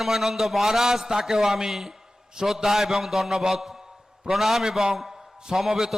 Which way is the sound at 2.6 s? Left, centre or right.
Centre.